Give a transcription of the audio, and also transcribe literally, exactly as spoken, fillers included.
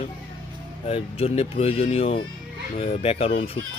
জন্যে প্রয়োজনীয় ব্যাকরণ, সূত্র।